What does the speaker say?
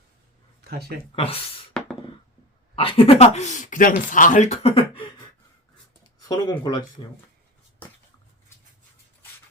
다시 해. 알았어. 아니야, 그냥 4 할걸. 손오공 골라주세요.